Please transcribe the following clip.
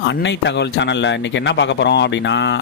அன்னை தகவல் சேனலில் இன்றைக்கி என்ன பார்க்க போகிறோம் அப்படின்னா,